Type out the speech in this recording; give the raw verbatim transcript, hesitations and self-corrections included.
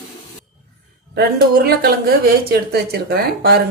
ரெண்டு உருளைக்கிழங்கு வேவிச்சு எடுத்து வச்சுருக்கிறேன் பாருங்கள்.